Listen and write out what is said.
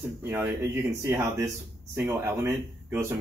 You know, you can see how this single element goes from